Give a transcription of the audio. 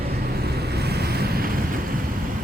(no speech)